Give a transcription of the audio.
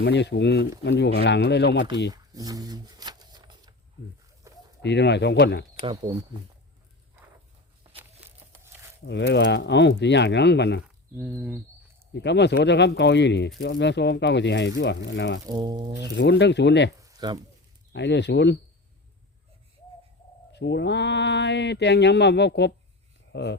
มันอยู่สูง มันอยู่ข้างล่างเลยลงมาตี ตีหน่อยสองคนน่ะ ครับผม เลยว่า เอ้า สิยากหยังบัดน่ะ นี่ก็มาโสดครับเก่าอยู่นี่ โสดเก่าก็สิให้ตัว มันว่า โอ้ ศูนย์ทั้งศูนย์เด้ ครับ ให้ด้วยศูนย์ ศูนย์หลาย แต่งหยังมาบ่ครบ เออ